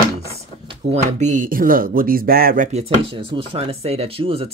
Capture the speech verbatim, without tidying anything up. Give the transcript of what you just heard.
Who wanna be, look, with these bad reputations, who's trying to say that you was a